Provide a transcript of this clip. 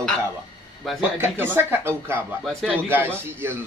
Ɗauka ba. Baka Ba sai a bi ka ba. isa ka ɗauka ba. To Ba sai a bi ka ba. gashi yanzu.